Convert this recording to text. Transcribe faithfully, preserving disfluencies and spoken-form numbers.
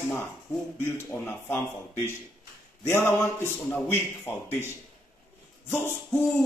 Man who built on a firm foundation. The other one is on a weak foundation. Those who